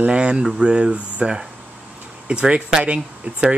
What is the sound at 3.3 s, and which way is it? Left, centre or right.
Speech, right.